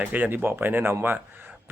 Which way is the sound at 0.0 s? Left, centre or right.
Right.